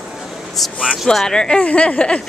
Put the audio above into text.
Splash. Splatter.